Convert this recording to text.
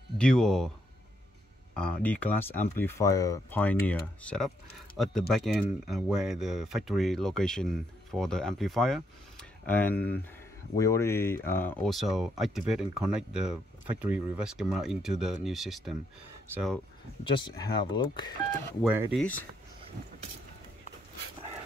Dual D-Class amplifier Pioneer setup at the back end where the factory location for the amplifier, and we already also activate and connect the factory reverse camera into the new system. So just have a look where it is.